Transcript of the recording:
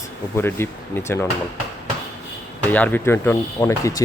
উপরে ডিপ, নিচে নর্মাল। এই RB21 অনেকেই।